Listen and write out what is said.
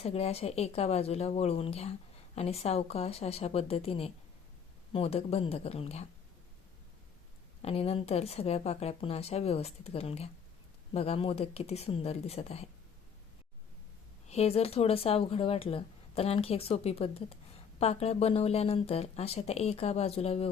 सगळ्या अशा एका बाजूला वळवून घ्या आणि सावकाश अशा पद्धतीने मोदक बंद करून घ्या आणि नंतर सगळ्या पाकळ्या पुन्हा अशा व्यवस्थित करून घ्या. बघा मोदक किती सुंदर दिसत आहे. हे जर थोडंसं अवघड वाटलं तर आणखी एक सोपी पद्धत, पाकळ्या बनवल्यानंतर अशा त्या एका बाजूला.